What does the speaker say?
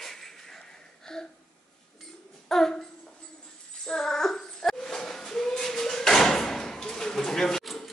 Документ.